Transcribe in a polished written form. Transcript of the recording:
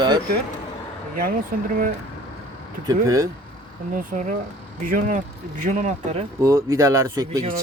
Söktör, yangın söndürme tüpü. Tüpü. Ondan sonra bijon anahtarı. Bu vidaları sökmek için.